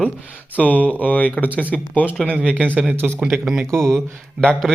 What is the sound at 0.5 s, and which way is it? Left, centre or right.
A man's voice, left.